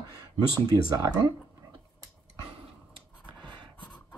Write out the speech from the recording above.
Müssen wir sagen,